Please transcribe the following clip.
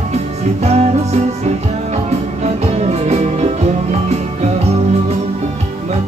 सितारों से सजाऊं अगर तुम कहो। मैं।